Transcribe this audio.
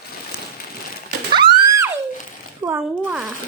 วางมั่ว